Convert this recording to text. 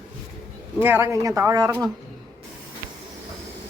ഇങ്ങനെ ഇറങ്ങും, ഇങ്ങനെ താഴെ ഇറങ്ങും.